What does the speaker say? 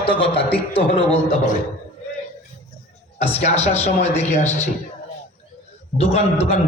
কথা তিক্ত হলেও বলতে হবে। আজকে আসার সময় দেখে আসছি দোকান দোকান।